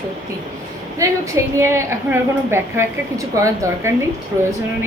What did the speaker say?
সত্যি। যাই হোক, সেই নিয়ে এখন আর কোনো ব্যাখ্যা ব্যাখ্যা কিছু করার দরকার নেই, প্রয়োজনও নেই।